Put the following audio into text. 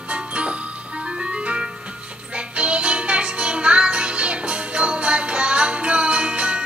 Запели пташки малые у дома за окном.